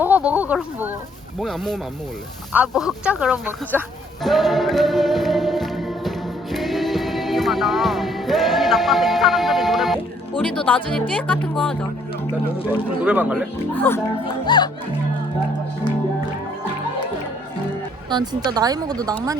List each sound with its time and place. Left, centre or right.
0.0 s speech: centre
2.5 s a sound: centre
10.7 s speech: centre
13.1 s speech: centre
13.7 s speech: centre
18.1 s speech: centre